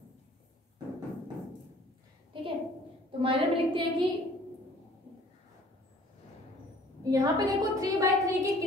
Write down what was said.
ठीक है, तो माइनर में लिखते हैं कि यहाँ पे देखो 3 बाय 3 की।